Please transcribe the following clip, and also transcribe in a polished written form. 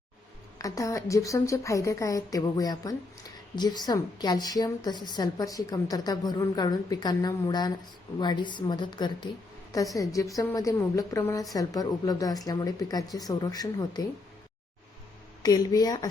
आता जिप्समचे फायदे काय आहेत ते बघूया आपण. जिप्सम कॅल्शियम तसेच सल्फरची कमतरता भरून काढून पिकांना मुळावाढीस मदत करते. तसेच जिप्सममध्ये मुबलक प्रमाणात सल्फर उपलब्ध असल्यामुळे पिकाचे संरक्षण होते. तेलबिया.